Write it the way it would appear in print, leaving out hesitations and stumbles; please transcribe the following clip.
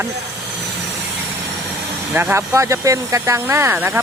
นะครับ ก็จะเป็นกระจังหน้านะครับ